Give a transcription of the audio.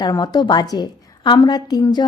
মতো বাজে। আমরা তিনজন।